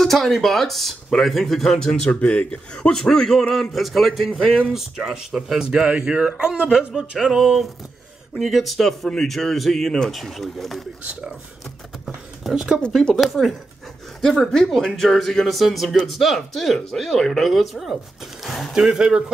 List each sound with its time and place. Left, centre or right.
0.0 s a man's voice: centre
3.7 s a man's voice: centre
12.5 s speech: centre
13.1 s a man's voice: centre
18.8 s speech: centre